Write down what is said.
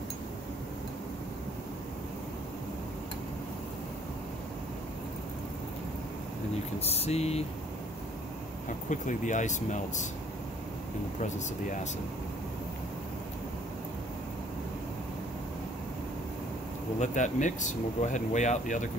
And you can see how quickly the ice melts in the presence of the acid. We'll let that mix and we'll go ahead and weigh out the other